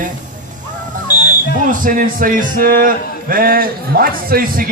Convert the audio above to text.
Buse'nin sayısı ve maç sayısı.